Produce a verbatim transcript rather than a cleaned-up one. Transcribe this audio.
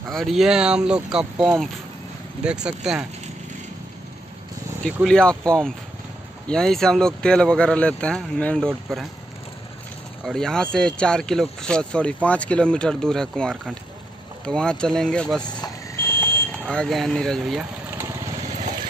और ये है हम लोग का पंप, देख सकते हैं टिकुलिया पंप। यहीं से हम लोग तेल वगैरह लेते हैं, मेन रोड पर है। और यहाँ से चार किलो सॉरी पाँच किलोमीटर दूर है कुमारखंड, तो वहाँ चलेंगे। बस आ गए हैं नीरज भैया।